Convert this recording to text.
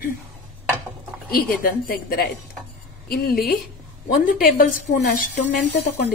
ಈಗ ಇದನ್ನು ತೆಗೆದ್ರೆ ಆಯ್ತು. ಇಲ್ಲಿ 1 ಟೇಬಲ್ ಸ್ಪೂನ್ ಅಷ್ಟು ಮೆಂತೆ ತಗೊಂಡಿದ್ದೇನೆ.